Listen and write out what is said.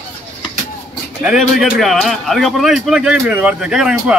நிறைய பேர் கேட்டிருக்காங்க. அதுக்கப்புறம் தான் இப்பெல்லாம் கேட்கறது வார்த்தை கேட்குறாங்க. இப்போ.